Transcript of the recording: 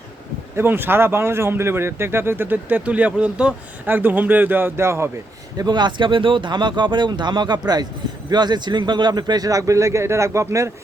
এবং সারা বাংলাদেশে home delivery, Teknaf থেকে তেঁতুলিয়া পর্যন্ত একদম হোম ডেলিভারি দেওয়া হবে। এবং আজকে আপনাদের দেবো ধামাকা অফার এবং ধামাকা প্রাইস। ভিউয়ার্স, এই সিলিং ফ্যানগুলো আপনি প্রাইসে রাখবেন, এটা রাখবো আপনার।